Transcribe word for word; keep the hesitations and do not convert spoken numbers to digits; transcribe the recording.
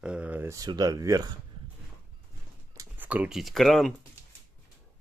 Сюда вверх вкрутить кран.